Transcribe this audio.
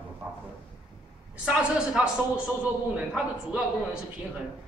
刹车。刹车是它收缩功能，它的主要功能是平衡。